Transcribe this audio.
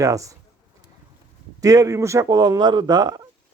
Diğer yumuşak olanları da